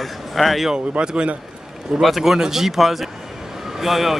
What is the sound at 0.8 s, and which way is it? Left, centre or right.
Speech, right.